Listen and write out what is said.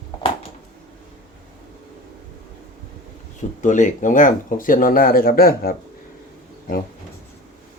สุดตัวเลขงามๆของเซียนนอนหน้าด้วยครับเด้อครับ เอา